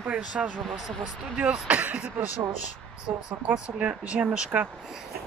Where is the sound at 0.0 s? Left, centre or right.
Right.